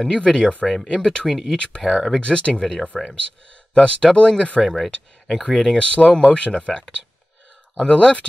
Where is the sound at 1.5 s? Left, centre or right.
Left.